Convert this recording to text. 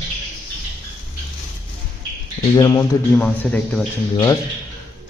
এদের মধ্যে ডিম আছে, দেখতে পাচ্ছেন ভিউয়ার্স।